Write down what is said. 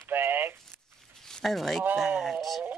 Bag. I like that.